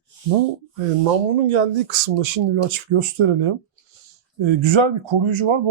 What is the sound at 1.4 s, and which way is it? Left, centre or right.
Speech, right.